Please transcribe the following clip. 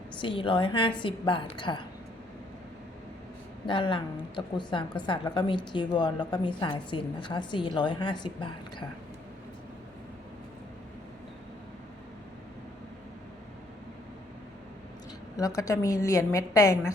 450 บาทค่ะ ด้านหลังตะกรุดสามกษัตริย์แล้วก็มีจีวรแล้วก็มีสายสิญจน์นะคะ 450 บาทค่ะ แล้วก็จะมีเหรียญเม็ดแตงนะ